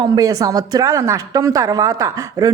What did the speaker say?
90 సంవత్సరాల నష్టం తర్వాత.